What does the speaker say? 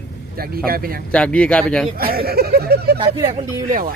จากดีกลายเป็นหยัง จากดีกลายเป็นหยัง จากที่แรกมันดีอยู่แล้วอะ